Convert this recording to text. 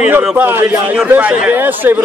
Signor Paglia, invece che essere.